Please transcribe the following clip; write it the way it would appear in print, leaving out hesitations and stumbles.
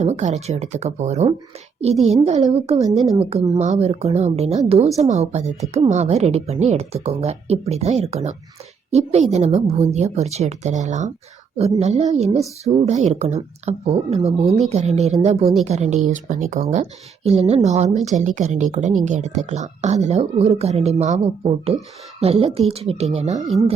நம்ம கரைச்சி எடுத்துக்க போகிறோம். இது எந்த அளவுக்கு வந்து நமக்கு மாவு இருக்கணும் அப்படின்னா தோசை மாவு பதத்துக்கு மாவை ரெடி பண்ணி எடுத்துக்கோங்க. இப்படி தான் இருக்கணும். இப்போ இதை நம்ம பூந்தியாக பொரித்து எடுத்துடலாம். ஒரு நல்லா எண்ணெய் சூடாக இருக்கணும். அப்போது நம்ம பூந்தி கரண்டி இருந்தால் பூந்தி கரண்டி யூஸ் பண்ணிக்கோங்க. இல்லைன்னா நார்மல் ஜல்லி கரண்டி கூட நீங்கள் எடுத்துக்கலாம். அதில் ஒரு கரண்டி மாவை போட்டு நல்லா தேய்ச்சி விட்டிங்கன்னா இந்த